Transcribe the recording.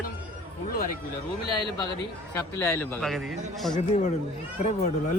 Full വരയ്ക്കൂല, റൂമിലായാലും പകുതി, ഷർട്ടിലായാലും പകുതി. പകുതി. പകുതി പാടുള്ളൂ, ഇത്രേ പാടുള്ളൂ.